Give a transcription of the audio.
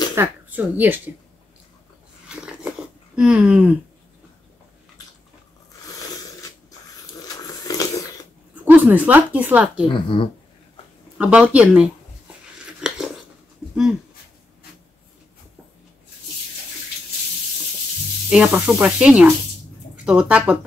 Так, все, ешьте. Вкусный, сладкий-сладкий. Угу. Обалденный. Я прошу прощения, что вот так вот.